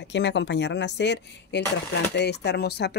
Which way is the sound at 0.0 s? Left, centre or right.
Left.